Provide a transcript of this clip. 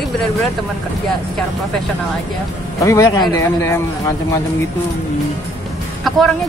Ini benar-benar teman kerja secara profesional aja. Tapi banyak yang DM DM ngancem-ngancem gitu. Aku orangnya.